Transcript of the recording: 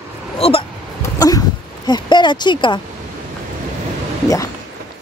Upa. Espera, chica. Ya.